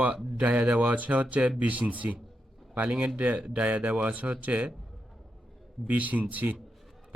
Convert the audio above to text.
Dia দেওয়া আছে হচ্ছে 20 ইঞ্চি, পাইলিংয়ের ডায়া দেওয়া আছে হচ্ছে 20 ইঞ্চি।